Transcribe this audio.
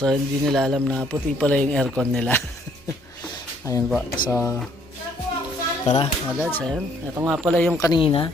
So hindi nila alam na puti pala yung aircon nila. Ayan po. So tara mga dads, ayan. Ito nga pala yung kanina.